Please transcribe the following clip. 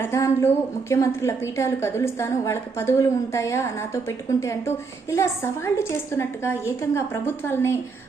ప్రధానులు, ముఖ్యమంత్రుల పీఠాలు కదులుస్తాను, వాళ్ళకి పదవులు ఉంటాయా నాతో పెట్టుకుంటే అంటూ ఇలా సవాళ్లు చేస్తున్నట్టుగా ఏకంగా ప్రభుత్వాలనే